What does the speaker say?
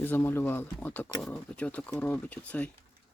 І замалювали. Отако робить, оцей.